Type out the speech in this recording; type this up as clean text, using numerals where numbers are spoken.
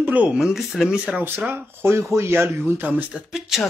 ብሎ መንግስት ለሚሰራው ስራ ሆይ ሆይ ያሉ ይሁንታ መስጠት ብቻ።